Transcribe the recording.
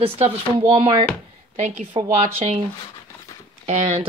This stuff is from Walmart. Thank you for watching. And